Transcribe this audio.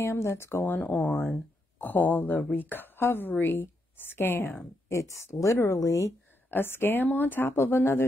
That's going on called the recovery scam. It's literally a scam on top of another.